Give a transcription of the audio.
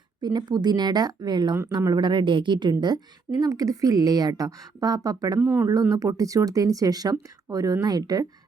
പിന്നെ പുതിനയുടെ വെള്ളം നമ്മളിവിടെ റെഡിയാക്കിയിട്ടുണ്ട്. ഇനി നമുക്കിത് ഫില്ല് ചെയ്യാം കേട്ടോ. അപ്പോൾ ആ പപ്പടം മുകളിലൊന്ന് പൊട്ടിച്ചു കൊടുത്തതിന് ശേഷം ഓരോന്നായിട്ട്.